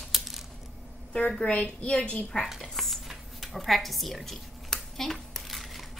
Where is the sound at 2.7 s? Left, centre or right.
Centre.